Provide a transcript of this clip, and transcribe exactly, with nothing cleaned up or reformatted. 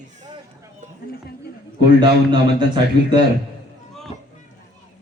Cool down Manthan Satvilkar.